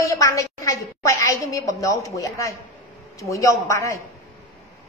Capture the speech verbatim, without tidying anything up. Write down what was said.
បានន័យថាយប៉ែឯងមានបំណងជាមួយអត់ហើយ ជាមួយខ្ញុំបាត់ហើយ។